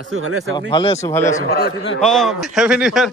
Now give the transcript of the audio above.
আছো, ভালে আছে আপুনি? ভালে আছো, ভালে আছো। Happy New Year.